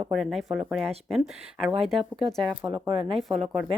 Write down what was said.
করেন নাই ফলো করে আসবেন। আর ওয়াহিদা আপুকেও যারা ফলো করেন নাই ফলো করবেন।